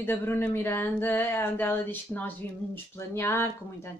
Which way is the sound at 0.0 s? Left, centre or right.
Left.